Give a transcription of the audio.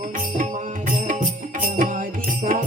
माझ्या समाधी का.